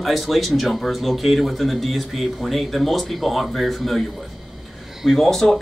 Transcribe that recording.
Isolation jumpers located within the DSP 8.8 that most people aren't very familiar with. We've also